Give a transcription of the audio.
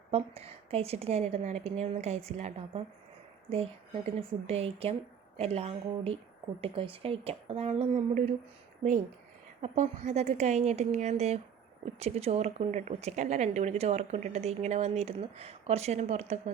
അപ്പം കഴിച്ചിട്ട് ഞാനിരുന്നതാണ്, പിന്നെ ഒന്നും കഴിച്ചില്ല കേട്ടോ. അപ്പം ദേ നമുക്കിന്ന് ഫുഡ് കഴിക്കാം, എല്ലാം കൂടി കൂട്ടിക്കുഴച്ച് കഴിക്കാം, അതാണല്ലോ നമ്മുടെ ഒരു മെയിൻ. അപ്പം അതൊക്കെ കഴിഞ്ഞിട്ട് ഞാൻ ദേ ഉച്ചയ്ക്ക് ചോറൊക്കെ ഉണ്ടിട്ട്, ഉച്ചയ്ക്കല്ല 2 മണിക്ക് ചോറൊക്കെ ഉണ്ടിട്ട് ദേ ഇങ്ങനെ വന്നിരുന്നു. കുറച്ച് നേരം പുറത്തൊക്കെ.